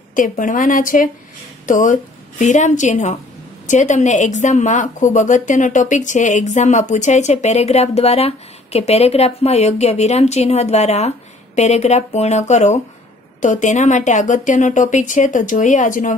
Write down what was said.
તે ભણવાના છે. તો વિરામ ચિહ્ન, જે તમને એક્ઝામમાં ખૂબ અગત્યનો ટોપિક છે, એક્ઝામમાં પૂછાય છે પેરેગ્રાફ દ્વારા કે પેરેગ્રાફમાં યોગ્ય વિરામ ચિહ્ન દ્વારા પેરેગ્રાફ પૂર્ણ કરો, તો તેના માટે અગત્યનો ટોપિક છે. તો જોઈએ આજનો.